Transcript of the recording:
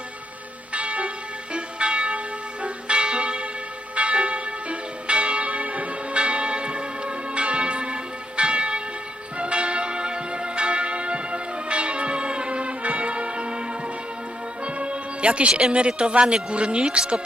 Jakiś emerytowany górnik z